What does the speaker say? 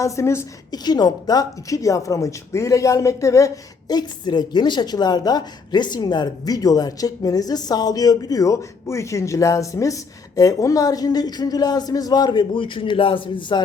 Lensimiz 2.2 diyafram açıklığı ile gelmekte ve ekstra geniş açılarda resimler, videolar çekmenizi sağlayabiliyor bu ikinci lensimiz. Onun haricinde üçüncü lensimiz var ve bu üçüncü lensimiz ise